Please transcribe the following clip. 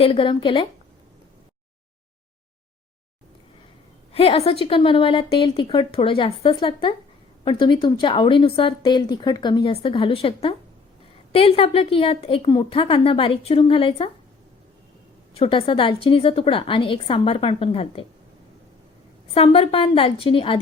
तेल गरम केलंय. हे असं चिकन बनवायला तेल तिखट थोडं जास्तच लागतं, पण तुम्ही तुमच्या आवडीनुसार तेल तिखट कमी जास्त घालू शकता. तेल तापलं की यात एक मोठा कांदा बारीक चिरून घालायचा, छोटासा दालचिनीचा तुकडा आणि एक सांबार पान पण घालते. सांबार पान, दालचिनी आधी.